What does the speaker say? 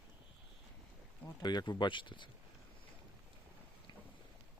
От. Як ви бачите це?